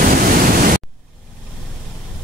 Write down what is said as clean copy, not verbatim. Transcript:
(no speech)